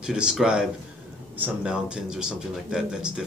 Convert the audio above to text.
To describe some mountains or something like that, that's different.